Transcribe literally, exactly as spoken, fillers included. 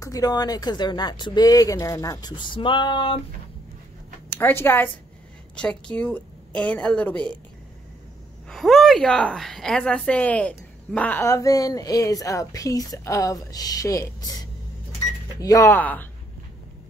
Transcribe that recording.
Cookie dough on it because they're not too big and they're not too small. All right, you guys, check you in a little bit. Whew, y'all, as I said, my oven is a piece of shit. Y'all.